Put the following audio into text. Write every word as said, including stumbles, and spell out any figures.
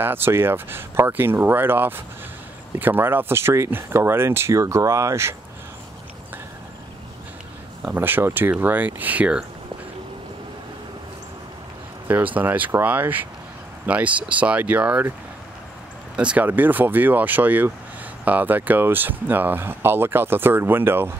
So you have parking right off. You come right off the street, go right into your garage. I'm gonna show it to you right here. There's the nice garage, nice side yard. It's got a beautiful view I'll show you uh, that goes, uh, I'll look out the third window.